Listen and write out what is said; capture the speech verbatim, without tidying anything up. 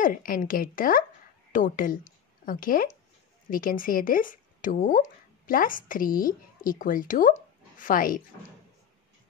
And get the total. Okay, we can say this two plus three equal to five.